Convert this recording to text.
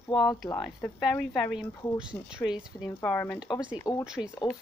Wildlife. They're very, very important trees for the environment. Obviously, all trees also